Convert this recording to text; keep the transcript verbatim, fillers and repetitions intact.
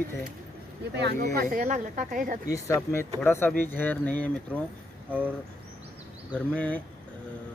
है। और ये इस सांप में थोड़ा सा भी जहर नहीं है मित्रों। और घर में।